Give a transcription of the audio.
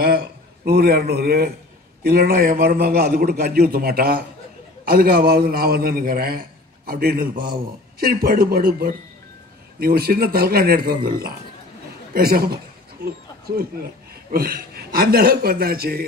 100 200 இல்லைன்னா என் மருமக அது கூட கஞ்சி ஊற்ற மாட்டா, அதுக்காகவாவது நான் வந்துன்னுக்கிறேன் அப்படின்னு பாவம். சரி படு படு படு, நீ ஒரு சின்ன தலைகாணி எடுத்து வந்துடலாம் பேசாம. அந்த அளவுக்கு வந்தாச்சு.